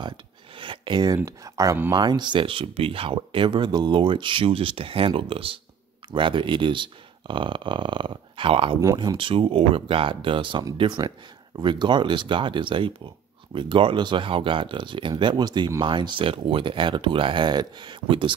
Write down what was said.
And our mindset should be however the Lord chooses to handle this, whether it is how I want him to, or if God does something different. Regardless, God is able, regardless of how God does it. And that was the mindset or the attitude I had with this.